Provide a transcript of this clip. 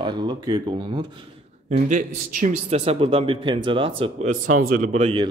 Ayrılıb qeyd olunur. İndi kim istəsə buradan bir pəncərə açıb, sanzeli bura yerləşir.